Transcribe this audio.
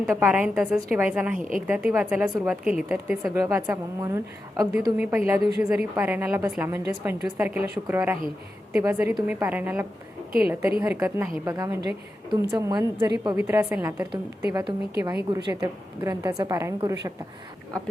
पारायण तसंच ठेवायचं नाही. एकदा ते वाचायला सुरुवात केली तर ते सगळं वाचावं. म्हणून अगदी तुम्ही पहिल्या दिवशी जरी पारायणाला बसला, म्हणजेच 25 तारखेला शुक्रवार आहे, तेव्हा जरी तुम्ही पारायणाला केलं तरी हरकत नाही. बघा, म्हणजे तुमचं मन जरी पवित्र असेल ना, तर तेव्हा तुम्ही केव्हाही गुरुचरित्र ग्रंथाचं पारायण करू शकता.